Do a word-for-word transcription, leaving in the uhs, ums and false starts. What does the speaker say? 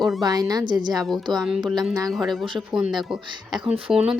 ওর বায়না যে যাব, তো আমি বললাম না, ঘরে বসে ফোন দেখো। এখন ফোনও।